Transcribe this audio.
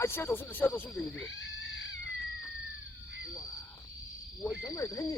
아, 씨야 좋습니다. 씨야 좋습니다, 이거 지금. 우와, 우와, 장난 아니다, 형님.